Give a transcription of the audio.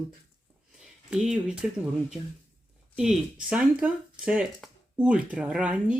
І в відкритому ґрунті. І Санька — це ультраранній.